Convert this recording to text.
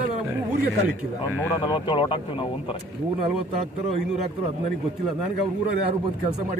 ಊರಿಗೆ ಕಾಲಿಕ್ಕಿಲ್ಲ. 147 ಓಟ್ ಹಾಕ್ತೀವಿ ನಾವು ಅಂತಾರೆ. 140 ಹಾಕ್ತಾರೋ 500 ಹಾಕ್ತಾರೋ ಅದು ನನಗೆ ಗೊತ್ತಿಲ್ಲ. ನನಗೆ ಅವ್ರ ಊರಲ್ಲಿ ಯಾರು ಬಂದು ಕೆಲಸ ಮಾಡಿ.